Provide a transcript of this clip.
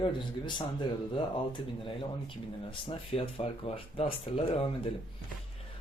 Gördüğünüz gibi Sandero'da da 6.000 lirayla 12.000 lira arasında fiyat farkı var. Duster'la devam edelim.